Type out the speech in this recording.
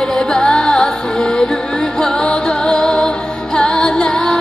れば焦るほど。